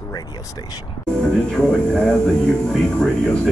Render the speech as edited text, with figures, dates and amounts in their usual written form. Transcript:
Radio station. Detroit has a unique radio station.